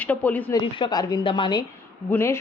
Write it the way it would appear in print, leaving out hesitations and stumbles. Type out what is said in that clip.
Police निरीक्षक अरविंद माने, गुन्हे.